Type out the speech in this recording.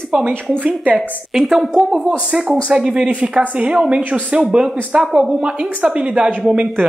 Principalmente com fintechs. Então, como você consegue verificar se realmente o seu banco está com alguma instabilidade momentânea?